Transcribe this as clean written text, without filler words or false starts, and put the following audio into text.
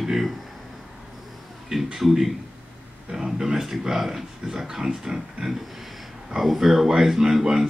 Do, including domestic violence, is a constant. And a very wise man once